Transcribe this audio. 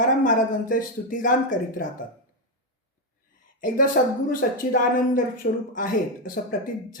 तुकाराम महाराजांचे स्तुतिगान करीत राहतात. एकदा सद्गुरू सच्चिदानंद स्वरूप आहेत असं प्रतीत.